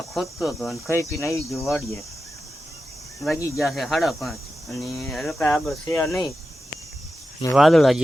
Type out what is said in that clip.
ખોદતો હતો અને ખાઈ પીને આવી ગયો વાડીએ. વાગી ગયા છે 5:30 અને હવે કાંઈ આગળ છે નહીં ને વાદળા.